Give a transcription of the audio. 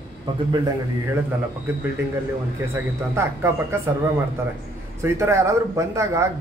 ಪಕ್ಕದ ಬಿಲ್ಡಿಂಗಲ್ಲಿ ಹೇಳಿದ್ಲಲ್ಲ, ಪಕ್ಕದ ಬಿಲ್ಡಿಂಗಲ್ಲಿ ಒಂದು ಕೇಸ್ ಆಗಿತ್ತು ಅಂತ ಅಕ್ಕಪಕ್ಕ ಸರ್ವೆ ಮಾಡ್ತಾರೆ. ಸೊ ಈ ಥರ ಯಾರಾದರೂ ಬಂದಾಗ.